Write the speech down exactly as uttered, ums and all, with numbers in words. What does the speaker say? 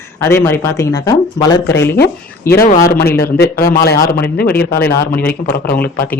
அதே மாதிரி பார்த்தீங்கன்னாக்கா வளர்பிறையிலேயே இரவு ஆறு மணிலேருந்து, அதாவது மாலை ஆறு மணிலேருந்து விடியற் காலையில் ஆறு மணி வரைக்கும் பிறக்கிறவங்களுக்கு பார்த்தீங்கன்னா.